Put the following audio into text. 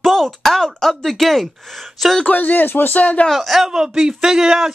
Bolt out of the game. So the question is, will Sam Darnold ever be figured out?